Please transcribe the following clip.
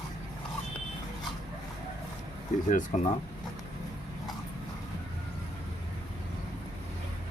తీసేసుకుందాం.